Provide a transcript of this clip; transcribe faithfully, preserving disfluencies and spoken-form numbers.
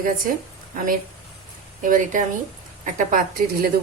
গেছে আমের। এবার এটা আমি একটা পাত্রে ঢেলে দেবো।